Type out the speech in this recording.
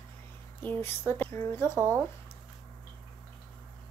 You slip it through the hole.